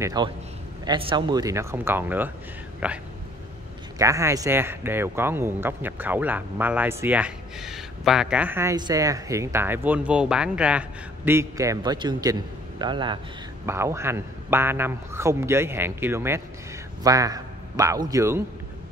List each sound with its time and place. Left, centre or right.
0.0 s speech: centre
4.0 s a man's voice: centre